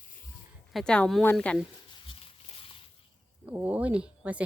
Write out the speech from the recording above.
เขาเจ้าม่วนกัน โอ้ยนี่ว่าสิ